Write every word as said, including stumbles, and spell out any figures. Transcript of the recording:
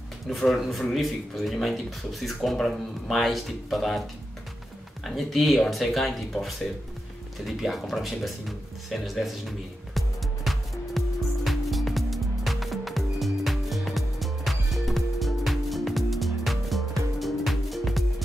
No, no frigorífico. Depois a minha mãe, tipo, se eu preciso, compra mais, tipo, para dar, tipo, à minha tia ou não sei quem, tipo, oferecer. Então, tipo, yeah, compramos sempre assim cenas dessas no mínimo.